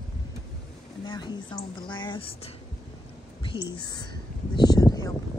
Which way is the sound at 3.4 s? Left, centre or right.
Left.